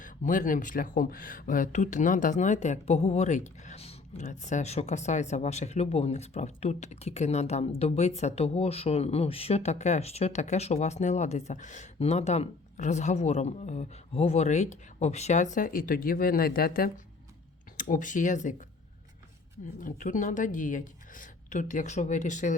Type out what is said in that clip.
Мирним шляхом. Тут треба, знаєте, як поговорити. Це що касається ваших любовних справ. Тут тільки треба добитися того, що, ну, що таке, що у вас не ладиться. Треба разговором говорити, общатися, і тоді ви знайдете общий язык. Тут треба діяти. Тут, якщо ви вирішили.